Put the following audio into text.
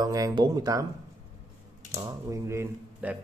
Ngang 48. Đó, nguyên riêng đẹp.